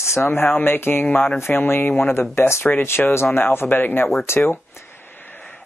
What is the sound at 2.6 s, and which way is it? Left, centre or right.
Speech, left.